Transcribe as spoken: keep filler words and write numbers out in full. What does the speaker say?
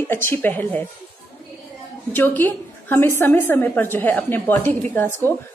अच्छी पहल है, जो कि हमें समय समय पर जो है अपने बौद्धिक विकास को।